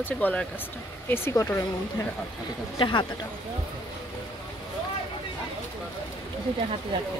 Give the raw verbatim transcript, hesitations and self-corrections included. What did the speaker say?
হচ্ছে গলার কাজটা এসি কটনের মধ্যে, এটা হাতাটা। যেটা হাতে রাখে।